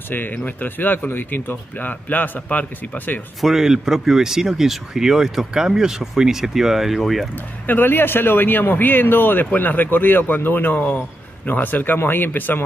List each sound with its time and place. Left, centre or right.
0.6 s speech: left
3.3 s speech: centre
7.6 s speech: left